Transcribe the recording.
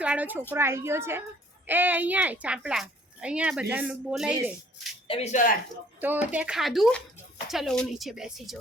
વાળો છોકરો આવી ગયો છે. એ અહીંયા આય, ચાંપલા અહીંયા બધાનું બોલાવી દે. તો તે ખાધું? ચલો, હું નીચે બેસી જાઉં.